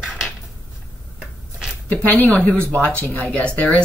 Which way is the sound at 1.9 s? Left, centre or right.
Left.